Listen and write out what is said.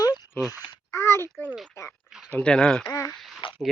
ఆడుకుంటా. అంతేనా?